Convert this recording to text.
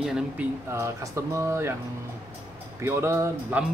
And then customer yang pre-order.